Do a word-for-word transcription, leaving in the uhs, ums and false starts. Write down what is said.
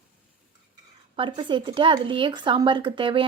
பருப்பு சேர்த்துட்டு அதுலேயே சாம்பாருக்கு தேவையான.